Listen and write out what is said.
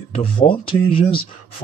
The voltages.